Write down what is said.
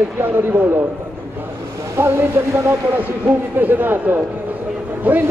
Piano di volo. Palleggia di manopola Sifumi Pesenato. Prende.